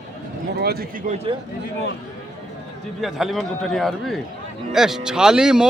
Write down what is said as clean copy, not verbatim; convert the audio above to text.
মোর কি কইছে? টিবিয়া ঝালিমন গোটা নিয়ে আসবি। এ ছালি।